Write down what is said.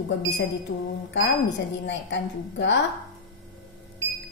Juga bisa diturunkan, bisa dinaikkan juga.